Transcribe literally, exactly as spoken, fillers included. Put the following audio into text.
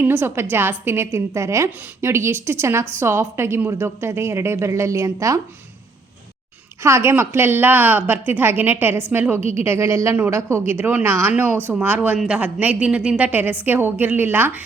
ಇನ್ನೂ ಸ್ವಲ್ಪ ಜಾಸ್ತಿನೇ ತಿಂತಾರೆ. ನೋಡಿ, ಎಷ್ಟು ಚೆನ್ನಾಗಿ ಸಾಫ್ಟಾಗಿ ಮುರಿದೋಗ್ತಾ ಇದೆ ಎರಡೇ ಬೆರಳಲ್ಲಿ ಅಂತ. ಹಾಗೆ ಮಕ್ಕಳೆಲ್ಲ ಬರ್ತಿದ್ದ ಹಾಗೇ ಟೆರೆಸ್ ಮೇಲೆ ಹೋಗಿ ಗಿಡಗಳೆಲ್ಲ ನೋಡೋಕೆ ಹೋಗಿದ್ರು. ನಾನು ಸುಮಾರು ಒಂದು ಹದಿನೈದು ದಿನದಿಂದ ಟೆರೆಸ್ಗೆ ಹೋಗಿರಲಿಲ್ಲ.